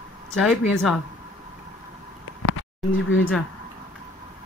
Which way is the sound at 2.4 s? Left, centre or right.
Left.